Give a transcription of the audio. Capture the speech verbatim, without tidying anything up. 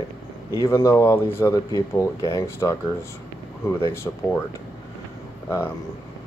Even though all these other people, gang stalkers, who they support, um,